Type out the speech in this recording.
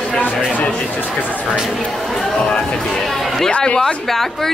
It's just because it's raining. Oh, that could be it. I walked backwards.